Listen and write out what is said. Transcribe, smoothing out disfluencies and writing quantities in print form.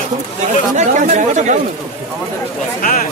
আমাদের।